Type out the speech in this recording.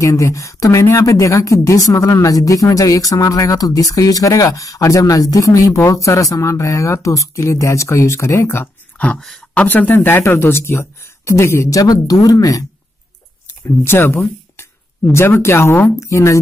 गेंदे। तो मैंने यहाँ पे देखा कि दिस मतलब नजदीक में जब एक सामान रहेगा तो दिस का यूज करेगा, और जब नजदीक में ही बहुत सारा सामान रहेगा तो उसके लिए दैज का यूज करेगा। हाँ, अब चलते हैं दैट और दोज की ओर। तो देखिए जब दूर में, जब क्या हो, ये।